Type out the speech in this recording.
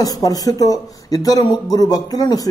స్పర్శతో ఇద్దరు ముగ్గురు భక్తులను శ్రీ